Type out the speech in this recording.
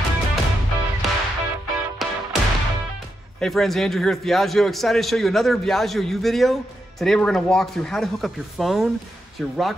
Hey friends, Andrew here with Viagio. Excited to show you another Viagio U video. Today we're gonna walk through how to hook up your phone to your Rock